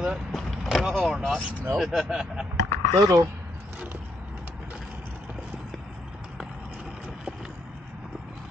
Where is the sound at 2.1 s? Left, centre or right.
Centre.